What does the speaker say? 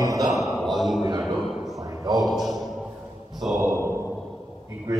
Of the volume we have to find out. So equation.